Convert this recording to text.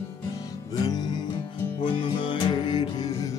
Then when the night is